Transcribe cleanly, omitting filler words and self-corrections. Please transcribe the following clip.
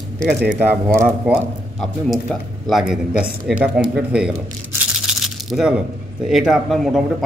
ঠিক আছে। এটা ভরার পর আপনি মুখটা লাগিয়ে দিন, ব্যাস এটা কমপ্লিট হয়ে গেল, বুঝা গেল? তো এটা আপনার মোটামুটি।